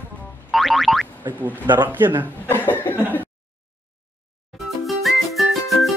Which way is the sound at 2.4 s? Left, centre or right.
Left.